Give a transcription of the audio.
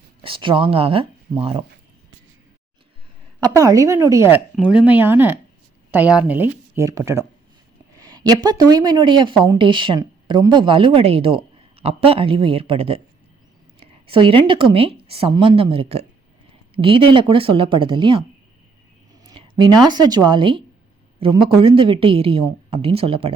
ஸ்ட்ராங்காக மாறும். அப்போ அழிவனுடைய முழுமையான தயார் நிலை ஏற்பட்டுடும். எப்போ தூய்மையினுடைய ஃபவுண்டேஷன் ரொம்ப வலுவடையுதோ அப்போ அழிவு ஏற்படுது. ஸோ இரண்டுக்குமே சம்பந்தம் இருக்குது. கீதையில் கூட சொல்லப்படுது இல்லையா, விநாச ஜுவாலை ரொம்ப கொழுந்து விட்டு எரியும் அப்படின்னு சொல்லப்படுது.